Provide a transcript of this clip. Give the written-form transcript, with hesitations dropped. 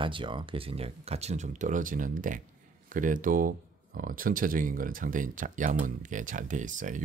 하죠. 그래서 이제 가치는 좀 떨어지는데 그래도 전체적인 거는 상당히 야문게 잘 돼 있어요.